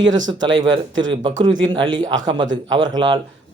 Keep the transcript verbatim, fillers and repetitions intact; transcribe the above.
குடியரசுத் தலைவர் திரு பக்ருதீன் அலி அகமது அவர்களால்.